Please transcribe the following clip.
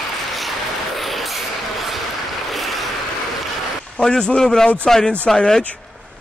Oh, just a little bit outside, inside edge.